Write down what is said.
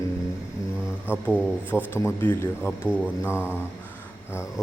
Або в автомобілі, або на